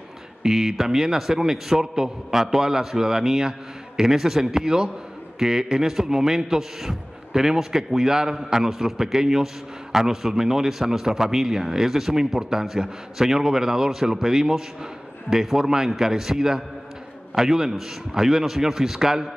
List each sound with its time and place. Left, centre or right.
0.4 s a man's voice: centre